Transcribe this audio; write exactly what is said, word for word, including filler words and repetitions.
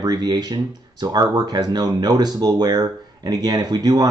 Abbreviation. So artwork has no noticeable wear. And again, if we do want